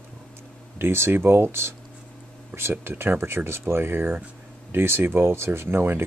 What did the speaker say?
DC volts, we're set to temperature display here. DC volts, there's no indication.